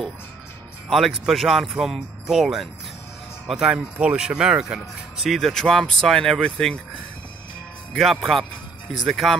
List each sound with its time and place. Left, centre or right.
0.8 s speech: centre
3.7 s speech: centre
7.9 s speech: centre